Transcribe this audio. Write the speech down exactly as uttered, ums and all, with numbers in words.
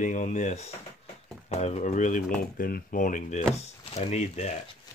On this. I've really been wanting this. I need that.